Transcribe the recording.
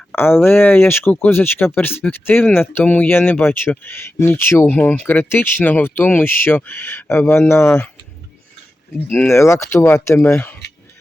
Але я ж козочка перспективна, тому я не бачу нічого критичного в тому, що вона лактуватиме.